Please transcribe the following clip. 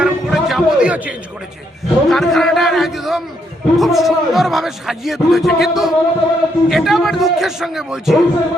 আরম্ভ করে যাবতীয় চেঞ্জ করেছে, কারখানাটার একদম খুব সুন্দরভাবে সাজিয়ে তুলেছে। কিন্তু এটা আমার দুঃখের সঙ্গে বলছি,